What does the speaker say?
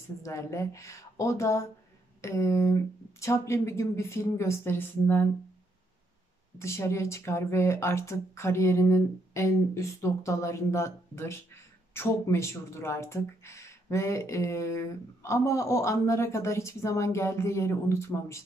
Sizlerle. O da Chaplin bir gün bir film gösterisinden dışarıya çıkar ve artık kariyerinin en üst noktalarındadır. Çok meşhurdur artık. Ve ama o anlara kadar hiçbir zaman geldiği yeri unutmamıştır.